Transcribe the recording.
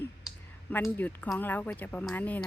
วันหยุดของเราก็จะประมาณนี้นะ.